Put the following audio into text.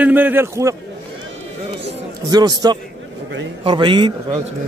النمرة ديالك خويا 06 40 40.